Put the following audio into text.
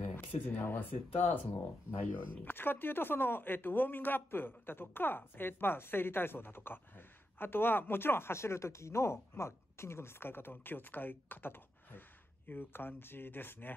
季節に合わせたその内容に。どっちかっていうと、その、ウォーミングアップだとか、まあ、整理体操だとか、あとはもちろん走る時の、まあ、筋肉の使い方の気を使い方という感じですね。